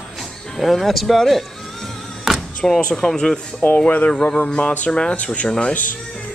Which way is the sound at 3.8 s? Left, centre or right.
Left.